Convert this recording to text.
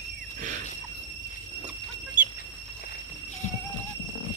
(no speech)